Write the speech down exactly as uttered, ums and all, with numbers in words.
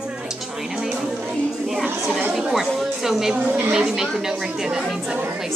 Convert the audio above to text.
Like China, maybe? Yeah, so that would be foreign. So maybe we can maybe make a note right there. That means like a place.